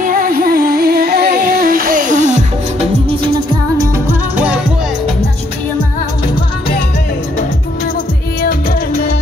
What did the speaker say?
넌 이미 지나간 영광. 나 쉽지 않아 우리 관계. But I can never be your girl.